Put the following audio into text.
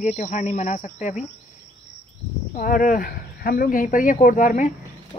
ये त्यौहार नहीं मना सकते अभी। और हम लोग यहीं पर ही हैं कोटद्वार में। तो।